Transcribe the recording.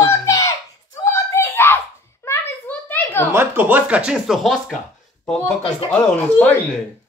Złoty jest! Mamy złotego! O Matko Boska, Częstochowska! Pokaż go, ale on jest fajny.